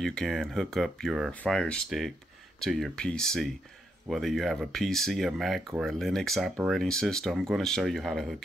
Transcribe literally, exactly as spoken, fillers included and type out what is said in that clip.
You can hook up your Fire Stick to your P C. Whether you have a P C, a Mac, or a Linux operating system, I'm gonna show you how to hook